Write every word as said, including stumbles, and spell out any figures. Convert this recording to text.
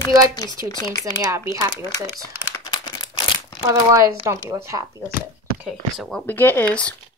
If you like these two teams, then yeah, be happy with it. Otherwise, don't be with happy with it. Okay, so what we get is.